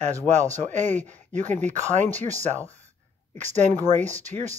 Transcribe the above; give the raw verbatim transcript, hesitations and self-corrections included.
as well. So A, you can be kind to yourself, extend grace to yourself.